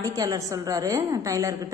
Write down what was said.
வாடிக்கையாளர் சொல்கிறாரு டைலர்கிட்ட.